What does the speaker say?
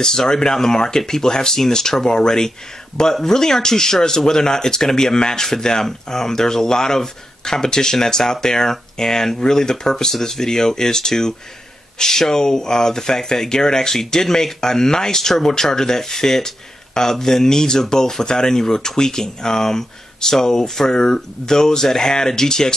This has already been out in the market. People have seen this turbo already, but really aren't too sure as to whether or not it's going to be a match for them. There's a lot of competition that's out there, and really the purpose of this video is to show the fact that Garrett actually did make a nice turbocharger that fit the needs of both without any real tweaking. So for those that had a GTX